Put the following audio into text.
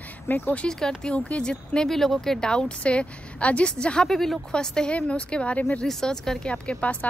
मैं कोशिश करती हूँ कि जितने भी लोगों के डाउट्स है, जिस जहाँ पे भी लोग फंसते हैं, मैं उसके बारे में रिसर्च करके आपके पास।